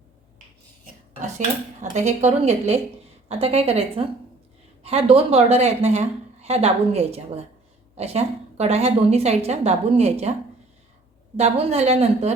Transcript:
असे आता हे करून घेतले. आता काय करायचं, ह्या दोन बॉर्डर आहेत ना, ह्या दाबून घ्यायच्या. बघा, अशा कडा ह्या दोन्ही साईडच्या दाबून घ्यायच्या. दाबून झाल्यानंतर.